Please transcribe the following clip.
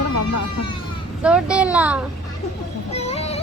ದುಡ್ಡಿಲ್ಲ.